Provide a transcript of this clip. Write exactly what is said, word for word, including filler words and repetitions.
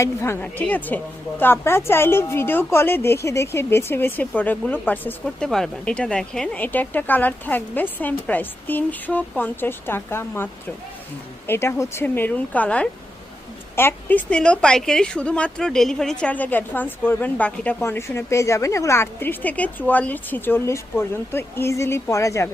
ভাঙা, ঠিক আছে? তো আপনারা চাইলে ভিডিও কলে দেখে দেখে বেছে বেছে প্রোডাক্টগুলো পারচেস করতে পারবেন। এটা দেখেন, এটা একটা কালার থাকবে, সেম প্রাইস তিনশো পঞ্চাশ টাকা মাত্র। এটা হচ্ছে মেরুন কালার। এক পিস নিলেও পাইকারি, শুধুমাত্র ডেলিভারি চার্জ আগে অ্যাডভান্স করবেন, বাকিটা কন্ডিশনে পেয়ে যাবেন। এগুলো আটত্রিশ থেকে চুয়াল্লিশ ছিচল্লিশ পর্যন্ত ইজিলি পরা যাবে।